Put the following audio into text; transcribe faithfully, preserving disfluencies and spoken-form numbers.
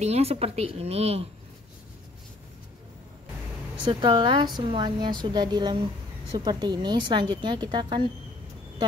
Jadinya seperti ini. Setelah semuanya sudah dilem seperti ini, selanjutnya kita akan